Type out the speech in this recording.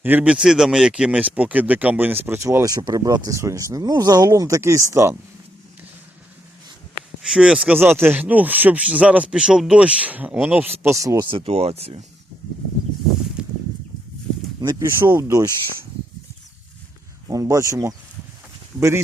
Гербіцидами якимись, поки дикамби не спрацювали, щоб прибрати соняшник. Ну, загалом такий стан. Що я сказати? Ну, щоб зараз пішов дощ, воно б спасло ситуацію. Не пішов дощ. Вон бачимо, беріз.